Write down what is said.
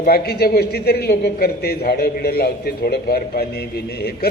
बाकीच्या गोष्टी तरी लोक करते, झाडं बिडं लावते, थोडंफार पाणी बिणी हे.